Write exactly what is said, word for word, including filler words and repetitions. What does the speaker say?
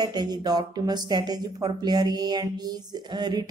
Strategy. The optimal strategy for player A and B is uh, written.